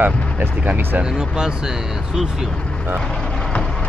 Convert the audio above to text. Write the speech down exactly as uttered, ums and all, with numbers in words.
Esta camisa. Para que no pase sucio. Ah.